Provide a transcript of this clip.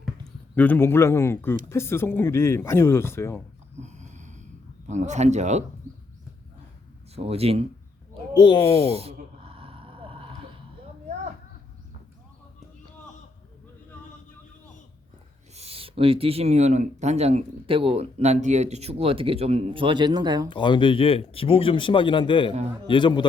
근데 요즘 몽블랑 형 그 패스 성공률이 많이 좋아졌어요. 방금 산적 소진. 오. 우리 디심위원은 단장 되고 난 뒤에 축구가 어떻게 좀 좋아졌는가요? 아 근데 이게 기복이 좀 심하긴 한데 예전보다.